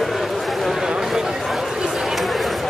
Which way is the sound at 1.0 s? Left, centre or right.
Centre.